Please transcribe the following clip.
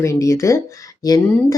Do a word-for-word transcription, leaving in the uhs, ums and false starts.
வேண்டியது. எந்த.